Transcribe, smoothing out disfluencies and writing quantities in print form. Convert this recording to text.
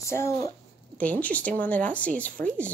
So the interesting one that I see is Frieza.